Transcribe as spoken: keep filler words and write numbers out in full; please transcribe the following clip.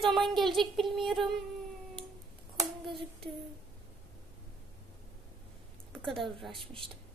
Zaman gelecek bilmiyorum. Kolum gözüktü. Bu kadar uğraşmıştım.